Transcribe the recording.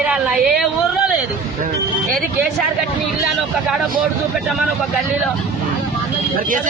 ఏ ఊర్లో లేదు. ఏది కేసీఆర్ కట్టిన ఇల్లు అని ఒక్క కాడ బోర్డు చూపెట్టమని ఒక గల్లీలో. మరి కేసీఆర్.